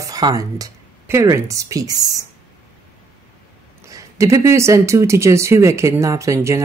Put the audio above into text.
Hand. Parents peace. The pupils and two teachers who were kidnapped on January